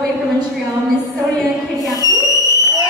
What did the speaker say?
From Montreal, Miss Sonia Kiriakou.